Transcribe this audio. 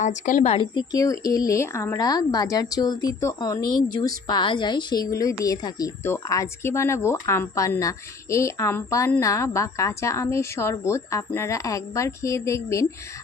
আজকাল বাড়িতে কেউ এলে আমরা বাজার চলতি তো অনেক জুস পাওয়া যায়, সেইগুলোই দিয়ে থাকি। তো আজকে বানাবো আমপান্না। এই আমপান্না বা কাঁচা আমের শরবত আপনারা একবার খেয়ে দেখবেন।